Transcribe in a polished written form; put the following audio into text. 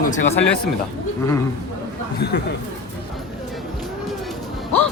제가 살려 했습니다.